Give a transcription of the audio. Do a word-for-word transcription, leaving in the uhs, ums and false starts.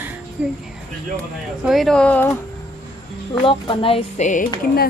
Hoiro vlog banaise kina.